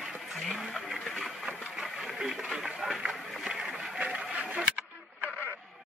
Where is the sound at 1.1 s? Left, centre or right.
Centre.